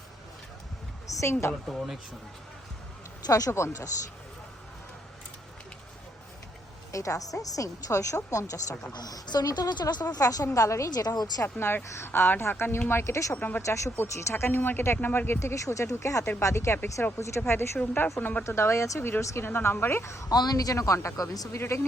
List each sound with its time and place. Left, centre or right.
1.0 s a woman's voice: left
1.6 s speech: centre
3.2 s a woman's voice: left
6.9 s a woman's voice: left
8.9 s a woman's voice: left
11.4 s a woman's voice: left
13.3 s a woman's voice: centre
13.6 s speech: left
15.4 s a woman's voice: left
18.4 s speech: left
19.5 s speech: left
20.3 s a woman's voice: left